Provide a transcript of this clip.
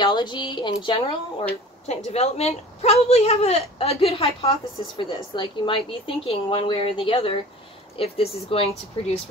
Biology in general or plant development probably have a good hypothesis for this. Like, you might be thinking one way or the other if this is going to produce.